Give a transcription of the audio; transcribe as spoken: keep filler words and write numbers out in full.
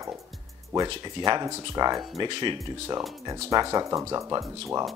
Which, if you haven't subscribed, make sure you do so and smash that thumbs up button as well.